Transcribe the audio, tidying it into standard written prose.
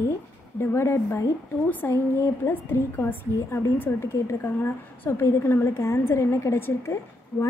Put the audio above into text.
Divided by 2 sin A plus 3 cos A அப்படின்னு சொல்லிட்டு கேட்டிருக்காங்களா? So அப்போ இதுக்கு நம்மளுக்கு ஆன்சர் என்ன கிடச்சிருக்கு?